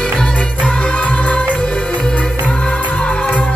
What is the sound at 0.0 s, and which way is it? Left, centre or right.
Music, left.